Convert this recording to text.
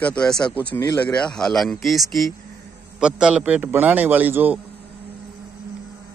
का तो ऐसा कुछ नहीं लग रहा। हालांकि इसकी पत्ता लपेट बनाने वाली जो